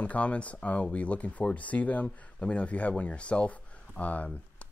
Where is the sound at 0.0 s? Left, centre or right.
Left.